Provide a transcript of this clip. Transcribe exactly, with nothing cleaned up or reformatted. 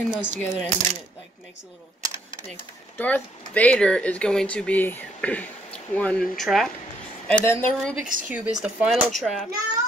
Those together, and then it like makes a little thing. Darth Vader is going to be one trap, and then the Rubik's Cube is the final trap. No.